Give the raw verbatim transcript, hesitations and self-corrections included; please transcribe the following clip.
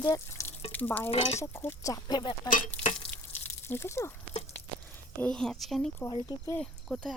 বাইরে আসা খুব চাপের ব্যাপার, দেখেছো? এই হ্যাঁচকানি কল টিপে কোথায়।